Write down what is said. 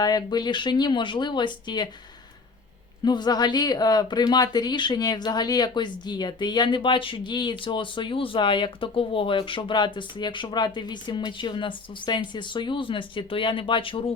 Якби лишені можливості, ну, взагалі приймати рішення і взагалі якось діяти. Я не бачу дії цього союзу як такового. Якщо брати вісім мечів в сенсі союзності, то я не бачу руху.